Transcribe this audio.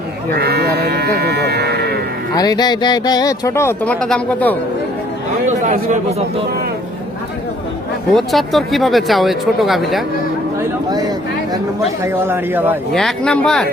বিক্রি হবে, 2-2.5 লিটার দুধ হবে। আর এটা এটা এটা এ ছোট, তোমারটা দাম কত? 75। কিভাবে চাও এই ছোট গাভিটা? এক নম্বর সাইওয়াল আড়িয়া ভাই। এক নাম্বার।